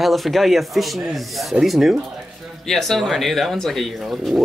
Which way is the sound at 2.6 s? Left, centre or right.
Centre.